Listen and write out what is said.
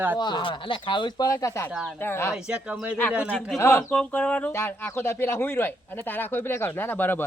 એટલે ખાવું જ પડે કે તાર. પૈસા કમાઈ તો લે ના આખું જિંદગી ખાઈએ. કોમ કોમ કરવાનું. તાર આખો દા પેલા હુંય રોય અને તારા આખો પેલા કરો. ના ના, બરોબર.